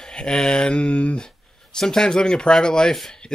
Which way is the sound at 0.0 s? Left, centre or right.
Centre.